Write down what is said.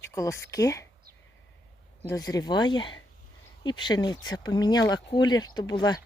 Колоски дозріває. І пшениця поміняла колір, то була.